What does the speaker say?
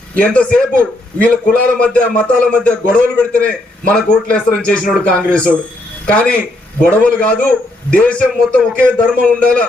ఎంతసేపు వీళ్ళ కులాల మధ్య మతాల మధ్య గొడవలు పెడితేనే మన ఓట్లేస్తారని చేసినోడు కాంగ్రెస్ వాడు. కానీ గొడవలు కాదు, దేశం మొత్తం ఒకే ధర్మం ఉండాలా.